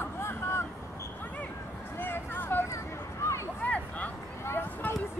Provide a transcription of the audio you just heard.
Nee,